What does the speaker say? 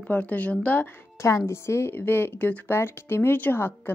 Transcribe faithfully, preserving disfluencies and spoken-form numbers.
Röportajında kendisi ve Gökberk Demirci hakkında.